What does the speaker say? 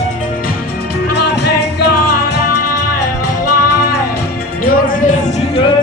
And I thank God I'm alive. You're just too good.